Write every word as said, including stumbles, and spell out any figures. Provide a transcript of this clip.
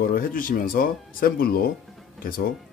해주시면서 센 불로 계속.